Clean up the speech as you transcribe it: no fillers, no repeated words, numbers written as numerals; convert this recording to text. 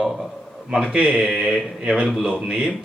మనకి అవైలబుల్ అవుతుంది.